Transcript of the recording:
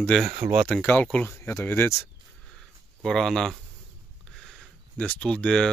De luat în calcul, iată, vedeți, coroana destul de